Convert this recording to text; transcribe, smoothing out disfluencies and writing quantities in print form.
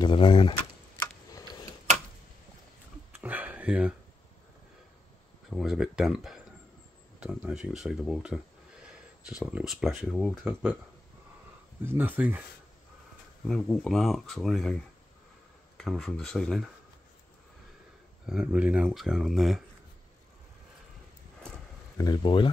Of the van here, it's always a bit damp. Don't know if you can see the water. It's just like little splashes of water, but there's nothing, no water marks or anything coming from the ceiling. I don't really know what's going on there. And there's a boiler.